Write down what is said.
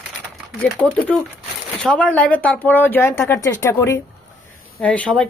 যে কতটুক সবার লাইভে তারপরেও জয়েন থাকার চেষ্টা করি। সবাই।